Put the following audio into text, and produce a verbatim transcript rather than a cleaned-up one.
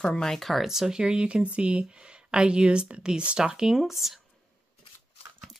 For my cards. So here you can see I used these stockings.